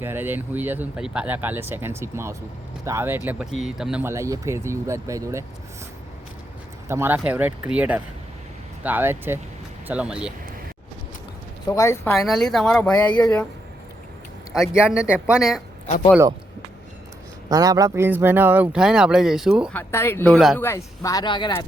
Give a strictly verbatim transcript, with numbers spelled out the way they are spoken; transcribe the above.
ઘરે જઈને સુઈ જશું ને પછી પાછા કાલે સેકન્ડ શિફ્ટમાં આવશું. તો આવે એટલે પછી તમને મળાઈએ ફેરથી યુવરાજભાઈ જોડે, તમારા ફેવરેટ ક્રિએટર. તો આવે જ છે, ચલો મળીએ. So guys, finally તમારો ભાઈ આવી ગયો છે અગિયાર ને ત્રેપને અપોલો. અને આપણા પ્રિન્સભાઈને હવે ઉઠાવીને આપણે જઈશું ડોલાર. બાર વાગે.